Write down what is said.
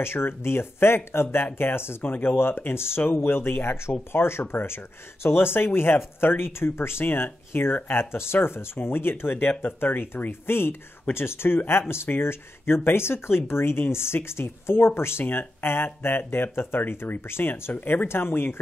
The effect of that gas is going to go up, and so will the actual partial pressure. So let's say we have 32% here at the surface. When we get to a depth of 33 feet, which is 2 atmospheres, you're basically breathing 64% at that depth of 33%. So every time we increase